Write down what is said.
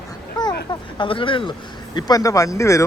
അതൊക്കെ ഉള്ളു. ഇപ്പൊ എന്റെ വണ്ടി വരും.